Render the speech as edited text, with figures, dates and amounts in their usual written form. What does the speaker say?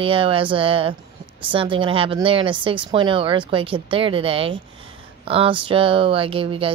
As a something going to happen there, and a 6.0 earthquake hit there today. Ostro, I gave you guys.